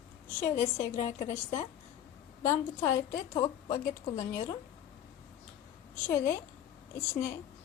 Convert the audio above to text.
Şöyle sevgili arkadaşlar, ben bu tarifte tavuk baget kullanıyorum. Şöyle içine.